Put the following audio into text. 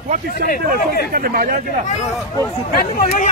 Toi qui chantes les choses de mariage là.